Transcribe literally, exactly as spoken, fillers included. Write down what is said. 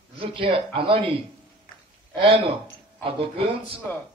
Ruke anani eno adokun.